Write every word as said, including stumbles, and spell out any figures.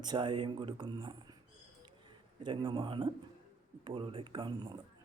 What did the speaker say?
ചായയും കൊടുക്കുന്ന രംഗമാണ് ഇപ്പോൾ ഇവിടെ കാണുന്നത്.